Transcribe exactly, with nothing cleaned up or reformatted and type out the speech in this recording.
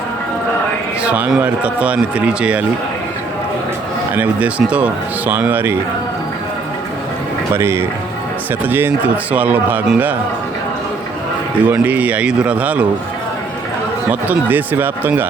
స్వామివారి తత్వాన్ని తెలియచేయాలి అనే ఉద్దేశంతో స్వామివారి మరి శత జయంతి ఉత్సవాల్లో భాగంగా ఇదిగోండి ఈ ఐదు రథాలు మొత్తం దేశవ్యాప్తంగా.